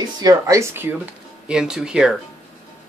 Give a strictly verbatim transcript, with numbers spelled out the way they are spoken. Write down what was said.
Place your ice cube into here.